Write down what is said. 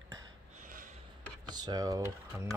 So I'm